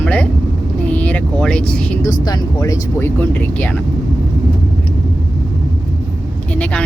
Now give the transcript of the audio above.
നമ്മൾ നേരെ college, Hindustan college പോയിക്കൊണ്ടിരിക്കുകയാണ്. എന്നെ കാണാൻ.